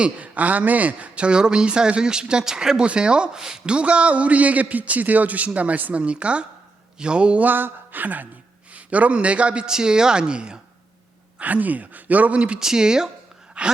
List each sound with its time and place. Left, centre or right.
0.0 s speech: right
7.4 s speech: right; by 10.6 s centre
11.3 s speech: right
12.5 s speech: centre
13.6 s a sound: right